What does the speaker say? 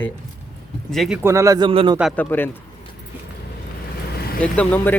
जे की कोणाला जमलं नव्हतं आतापर्यंत. एकदम नंबर.